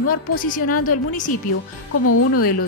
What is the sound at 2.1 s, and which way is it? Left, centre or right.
Speech, left.